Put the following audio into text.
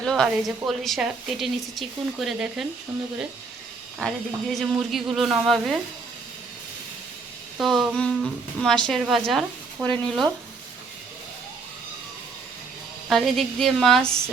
আর এই যে কলি শাক কেটে নিচ্ছি চিকুন করে, দেখেন সুন্দর করে। আর এদিক দিয়ে যে মুরগিগুলো নামাবে, তো মাছের বাজার করে নিল। আর এদিক দিয়ে মাছ।